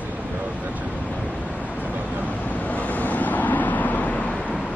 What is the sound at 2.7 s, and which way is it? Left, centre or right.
Vehicle, left.